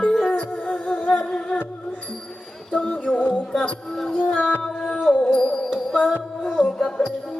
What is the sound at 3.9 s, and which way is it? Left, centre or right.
Music, centre.